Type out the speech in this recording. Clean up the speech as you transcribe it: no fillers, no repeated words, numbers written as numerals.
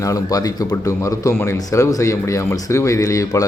பாதிக்கப்பட்டு மருத்துவமனையில் செலவு செய்ய முடியாமல் சிறு வயதிலேயே பல.